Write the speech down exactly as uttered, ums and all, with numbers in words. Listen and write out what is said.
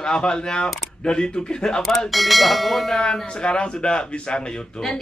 Awalnya dari itu apa kuli bangunan, sekarang sudah bisa nge-YouTube. Dan.